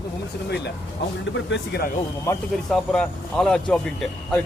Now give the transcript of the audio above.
விமர்சனமே இல்லை. அவங்க ரெண்டு பேரும் பேசிக்கிறாங்க, உங்க மாட்டுக்கறி சாப்பிட்ற ஆளாச்சோ அப்படின்ட்டு. அது.